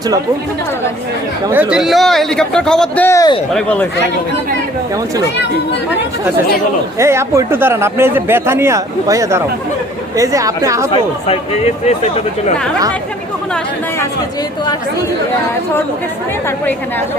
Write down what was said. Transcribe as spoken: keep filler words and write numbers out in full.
ছিল আপু? কেমন ছিল? হেলিকপ্টার খবর দে। অনেক ভালো হয়েছে, অনেক ভালো হয়েছে। কেমন ছিল? আচ্ছা, এই আপু একটু দাঁড়ান, আপনি এই যে ব্যথা নিয়ে, ভাইয়া দাঁড়াও, এই যে আপনি আহত। আমার লাইফে আমি কখনো আসি নাই, আজকে যেহেতু আসছি আহ, সবার মুখে শুনে তারপর এখানে আসা।